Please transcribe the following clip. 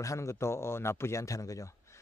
하는 것도 나쁘지 않다는 거죠.